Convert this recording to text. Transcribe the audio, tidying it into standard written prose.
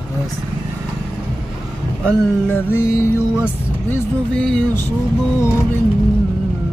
الذي يوسوس في صدور.